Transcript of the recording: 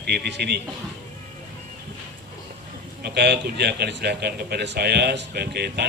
Di sini. Maka kunci akan diserahkan kepada saya sebagai tanda.